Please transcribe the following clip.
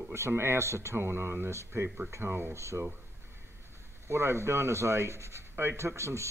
Some acetone on this paper towel. So what I've done is I took some